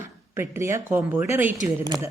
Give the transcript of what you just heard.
Petrea കോംബോയുടെ rate വരുന്നത്.